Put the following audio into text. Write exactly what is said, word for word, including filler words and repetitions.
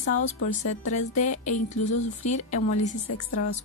Por C tres D e incluso sufrir hemólisis extravascular.